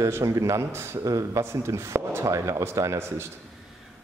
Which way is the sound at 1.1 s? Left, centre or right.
Right.